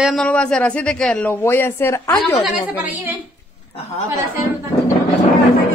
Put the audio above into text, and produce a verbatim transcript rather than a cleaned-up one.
Ya no lo va a hacer así de que lo voy a hacer. Ay, yo para allí, ven. Ajá, para hacer un tantito.